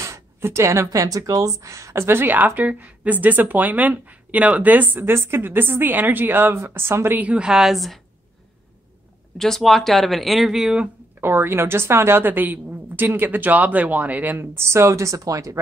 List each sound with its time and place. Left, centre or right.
0.4 s a woman's voice: right
1.6 s speech: right
2.0 s speech: right
2.3 s speech: right
6.6 s speech: right
7.2 s a woman's voice: right
7.4 s speech: centre
9.4 s speech: centre
11.1 s speech: right
14.4 s a woman's voice: right